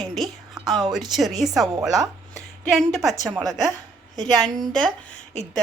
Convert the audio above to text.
വേണ്ടി ഒരു ചെറിയ സവോള, 2 പച്ചമുളക്, 2 ഇതൾ.